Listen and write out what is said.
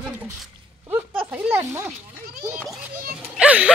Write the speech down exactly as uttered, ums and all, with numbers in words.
रुक तो सही लेना।